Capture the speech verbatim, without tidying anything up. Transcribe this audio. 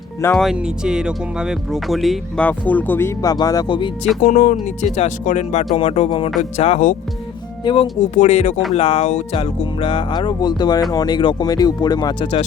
না হয় নিচে এরকমভাবে ব্রোকলি বা ফুলকপি বা বাঁধাকপি যে কোনো নিচে চাষ করেন, বা টমেটো ফমাটো যা হোক, এবং উপরে এরকম লাউ, চাল কুমড়া, আরও বলতে পারেন অনেক রকমেরই উপরে মাচা চাষ।